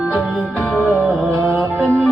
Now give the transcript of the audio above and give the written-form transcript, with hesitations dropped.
ใจข้าเป็น